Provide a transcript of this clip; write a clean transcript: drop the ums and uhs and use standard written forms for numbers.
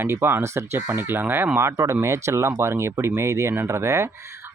கண்டிப்பாக அனுசரிச்சே பண்ணிக்கலாங்க. மாட்டோட மேய்ச்சல்லாம் பாருங்கள் எப்படி மேயுது என்னன்றதை.